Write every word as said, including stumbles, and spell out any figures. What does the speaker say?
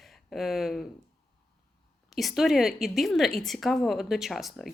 Е, Історія і дивна, і цікава одночасно.